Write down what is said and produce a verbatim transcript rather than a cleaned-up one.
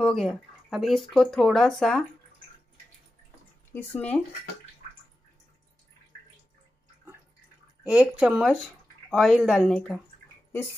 हो गया। अब इसको थोड़ा सा इसमें एक चम्मच ऑयल डालने का। इस।